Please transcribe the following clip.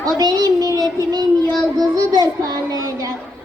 O benim milletimin yıldızıdır parlayacak.